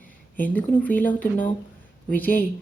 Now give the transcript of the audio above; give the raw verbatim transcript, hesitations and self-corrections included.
ఎందుకు నువ్వు ఫీల్ అవుతున్నావు విజయ్?